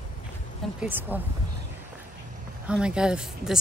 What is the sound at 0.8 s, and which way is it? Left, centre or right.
Speech, centre.